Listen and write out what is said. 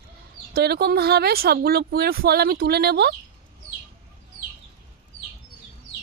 তো এরকমভাবে সবগুলো পুঁইয়ের ফল আমি তুলে নেব।